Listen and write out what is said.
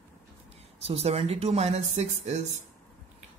So 72 minus 6 is